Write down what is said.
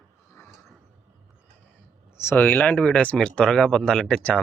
So ఇలాంటి videos మీరు త్వరగా పొందాలంటే ఛానల్.